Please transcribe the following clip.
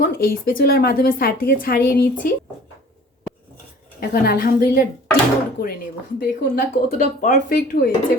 এই স্প্যাচুলার মাধ্যমে সাইড থেকে ছাড়িয়ে নিচ্ছি। এখন আলহামদুলিল্লাহ ডিমোল্ড করে নেব। দেখুন না কতটা পারফেক্ট হয়েছে।